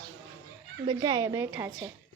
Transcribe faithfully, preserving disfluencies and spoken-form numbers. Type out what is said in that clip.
બધા બેઠા છે.